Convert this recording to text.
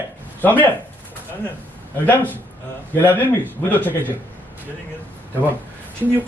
Sami. Efendim? Evde misin? Ha. Gelebilir miyiz? Video çekeceğim. Gelin gelin. Tamam. Şimdi.